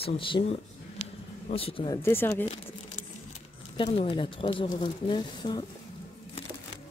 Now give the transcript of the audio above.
Centimes. Ensuite, on a des serviettes Père Noël à 3,29 €.